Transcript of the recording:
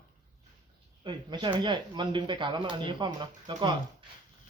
เอ้ยไม่ใช่ไม่ใช่ มันดึงไปการ์ดแล้วมันอันนี้คว่ำเนาะแล้วก็